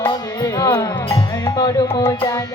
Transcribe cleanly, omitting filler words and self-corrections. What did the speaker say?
আর মরম জানি।